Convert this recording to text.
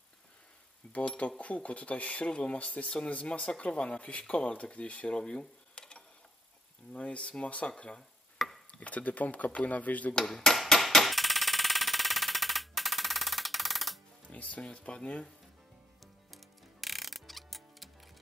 Bo to kółko tutaj śruby ma z tej strony zmasakrowane. Jakiś kowal to kiedyś się robił. No jest masakra. I wtedy pompka powinna wyjść do góry. Nic tu nie odpadnie.